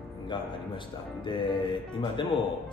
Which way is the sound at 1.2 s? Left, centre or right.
Centre.